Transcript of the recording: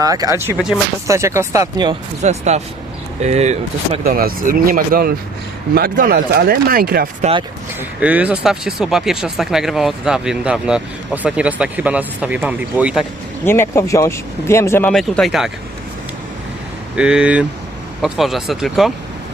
Tak, a dzisiaj będziemy testować jak ostatnio zestaw. To jest McDonald's, nie McDonald's, McDonald's, ale Minecraft, tak? Zostawcie suba, pierwszy raz tak nagrywam od dawien dawna. Ostatni raz tak chyba na zestawie Bambi było i tak nie wiem, jak to wziąć. Wiem, że mamy tutaj tak. Otworzę sobie tylko.